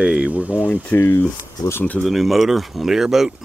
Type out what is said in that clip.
Hey, we're going to listen to the new motor on the airboat.